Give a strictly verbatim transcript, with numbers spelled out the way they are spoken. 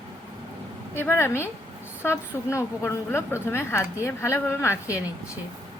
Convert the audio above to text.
এবার আমি সব শুকনো উপকরণগুলো প্রথমে হাত দিয়ে ভালোভাবে মাখিয়ে নিচ্ছি।